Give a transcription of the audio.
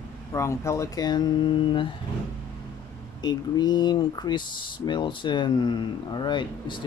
Wrong Pelican. A green Khris Middleton. All right, Mr.